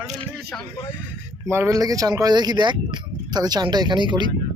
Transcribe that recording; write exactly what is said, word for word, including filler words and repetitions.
Marble লেকে চান করা যায় কি দেখ, তাহলে চানটা এখানেই করি।